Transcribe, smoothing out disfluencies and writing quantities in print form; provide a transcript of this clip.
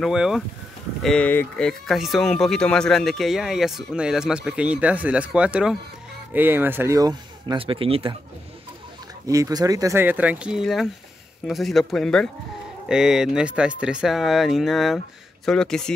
Huevo. Casi son un poquito más grande que ella. Ella es una de las más pequeñitas de las cuatro. Ella me salió más pequeñita. Y pues ahorita está ella tranquila. No sé si lo pueden ver. No está estresada ni nada. Solo que sí.